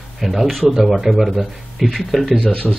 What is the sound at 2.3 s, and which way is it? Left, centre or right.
Speech, centre.